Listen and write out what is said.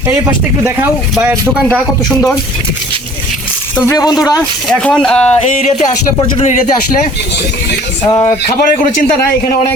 এই পাশটা একটু দেখাও ভাইয়ের দোকানটা কত সুন্দর। তো প্রিয় বন্ধুরা, এখন এই এরিয়াতে আসলে, পর্যটন এরিয়াতে আসলে খাবারের কোনো চিন্তা নাই, এখানে অনেক।